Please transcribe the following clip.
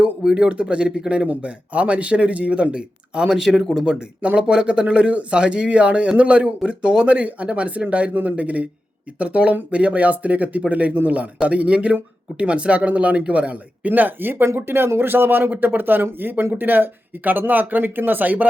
Video എടുത്ത് പ്രചരിപ്പിക്കുന്നതിന് മുമ്പേ ആ മനുഷ്യനൊരു ജീവിതമുണ്ട്, ആ മനുഷ്യനൊരു കുടുംബമുണ്ട്, നമ്മളെപ്പോലൊക്കെ തന്നെയുള്ളൊരു സഹജീവിയാണ് എന്നുള്ളൊരു തോന്നൽ എന്റെ മനസ്സിലുണ്ടായിരുന്നു എന്നുണ്ടെങ്കിൽ ഇത്രത്തോളം വലിയ പ്രയാസത്തിലേക്ക് എത്തിപ്പെടില്ലായിരുന്നു എന്നുള്ളതാണ്. അത് ഇനിയെങ്കിലും കുട്ടി മനസ്സിലാക്കണം എന്നുള്ളതാണ് എനിക്ക് പറയാനുള്ളത്. പിന്നെ ഈ പെൺകുട്ടിനെ 100% കുറ്റപ്പെടുത്താനും ഈ പെൺകുട്ടിനെ ഈ കടന്നാക്രമിക്കുന്ന സൈബർ